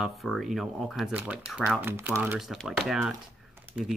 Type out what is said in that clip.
For, you know, all kinds of like trout and flounder, stuff like that. You know,